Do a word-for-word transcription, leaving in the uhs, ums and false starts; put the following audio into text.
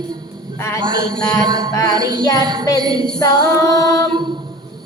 ปฏิบัติปริยัติเป็นสอง